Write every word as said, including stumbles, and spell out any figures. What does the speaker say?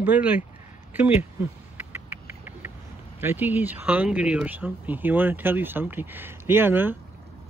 Bird, come here. I think he's hungry or something. He wanna tell you something. Liana.